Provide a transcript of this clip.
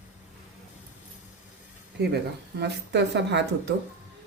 हे बघा, मस्त असा भात होतो.